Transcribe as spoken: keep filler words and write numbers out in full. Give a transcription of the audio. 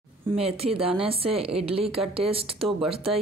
मेथी दाने से इडली का टेस्ट तो बढ़ता।